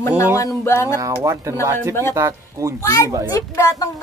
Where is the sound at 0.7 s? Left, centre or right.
Left.